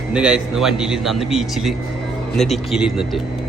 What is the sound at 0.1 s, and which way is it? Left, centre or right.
A man's voice, centre.